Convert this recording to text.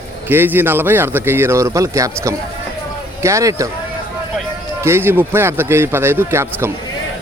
KG 40, అర్ధ KG 20 రూపాయలు capsicum. Carrot KG 30, అర్ధ KG 15 capsicum.